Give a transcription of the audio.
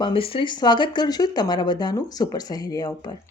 મિસ્ત્રી સ્વાગત કરું છું તમારા બધાનું સુપર સહેલિયા ઉપર.